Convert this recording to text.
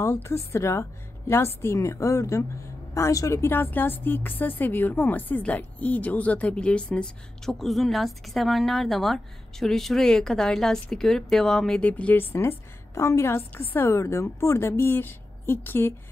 6 sıra lastiğimi ördüm. Ben şöyle biraz lastiği kısa seviyorum ama sizler iyice uzatabilirsiniz. Çok uzun lastik sevenler de var. Şöyle şuraya kadar lastik örüp devam edebilirsiniz. Ben biraz kısa ördüm. Burada 1, 2,